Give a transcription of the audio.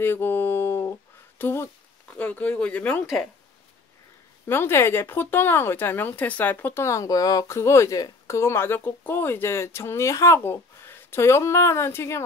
그리고 두부, 그리고 이제 명태 이제 포 떠난 거 있잖아요. 명태살 포 떠난 거요. 그거 마저 굽고 이제 정리하고, 저희 엄마는 튀김.